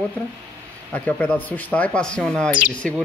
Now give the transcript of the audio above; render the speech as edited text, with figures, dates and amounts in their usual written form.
Outra. Aqui é o pedal de sustain, para acionar ele, segura.